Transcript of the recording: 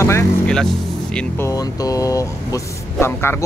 Sekilas info untuk bus Tamcargo.